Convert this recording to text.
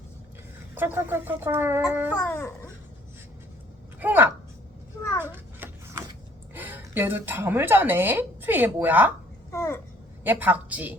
쿨쿨쿨쿨쿨. 홍합. 얘도 잠을 자네. 소희 얘 뭐야? 응. 얘 박쥐.